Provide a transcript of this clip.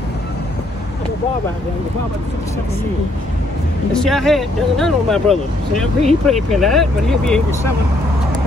I'm a barber out there. I'm a barber for 57 years. And see, there's another one of my brothers. See, he played piano, but he'll be 87.